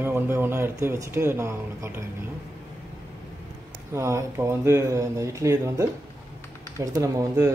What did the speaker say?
One by ஒன்னாக எடுத்து வச்சுட்டு நான் உங்களுக்கு காட்டுறேங்க. இப்போ வந்து இந்த இட்லி இது வந்து எடுத்து நம்ம வந்து.